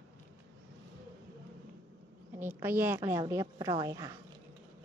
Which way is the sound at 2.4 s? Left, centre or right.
Centre.